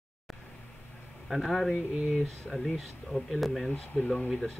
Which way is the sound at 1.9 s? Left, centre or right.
Centre.